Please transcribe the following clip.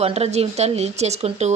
ఒంటరి జీవితాన్ని లీడ్ చేసుకుంటూ.